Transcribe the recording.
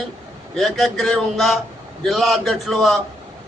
ఏకగ్రీవంగా జిల్లా అధ్యక్షులు.